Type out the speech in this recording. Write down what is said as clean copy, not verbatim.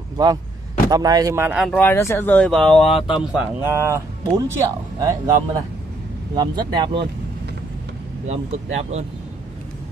Vâng, tầm này thì màn Android nó sẽ rơi vào tầm khoảng 4 triệu. Đấy, gầm này, gầm rất đẹp luôn, gầm cực đẹp luôn.